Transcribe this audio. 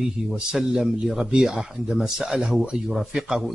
وسلم لربيعة عندما سأله أن يرافقه.